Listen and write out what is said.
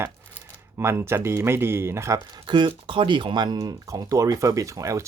มันจะดีไม่ดีนะครับ คือข้อดีของมันของตัว refurbish ของ LG